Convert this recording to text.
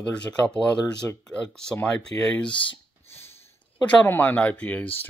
There's a couple others, some IPAs, which I don't mind IPAs.